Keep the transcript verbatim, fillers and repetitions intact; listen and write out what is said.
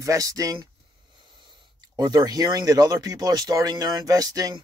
Investing, or they're hearing that other people are starting their investing.